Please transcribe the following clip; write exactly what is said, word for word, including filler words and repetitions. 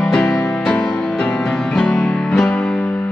(no speech)